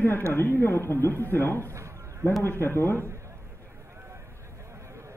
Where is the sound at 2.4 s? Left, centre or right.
Left.